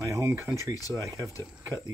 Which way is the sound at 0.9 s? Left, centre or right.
Right.